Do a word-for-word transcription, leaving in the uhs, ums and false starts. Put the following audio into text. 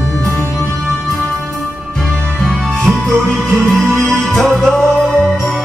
一人きりただ。